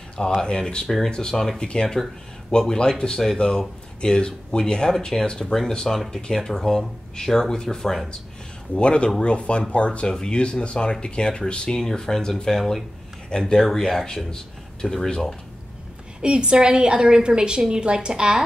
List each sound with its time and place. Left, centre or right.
0.4 s speech: left
0.8 s speech: centre
8.7 s speech: left
11.8 s speech: centre
16.2 s a woman's voice: right